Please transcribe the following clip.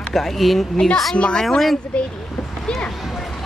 Got you smiling? No, I mean, like when I was a baby. Yeah.